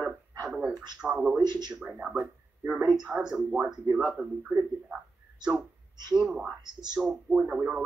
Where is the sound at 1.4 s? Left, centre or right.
Right.